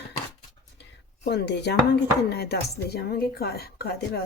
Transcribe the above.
بھندے جاواں گے تے نال دسدے جاواں گے کاہدے۔